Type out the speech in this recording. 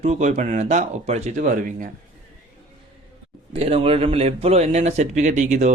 True copy பண்ண தான் ஒப்படைச்சிட்டு வருவீங்க. வேறு உங்களோட எவ்வளோ என்னென்ன சர்டிஃபிகேட் இருக்குதோ.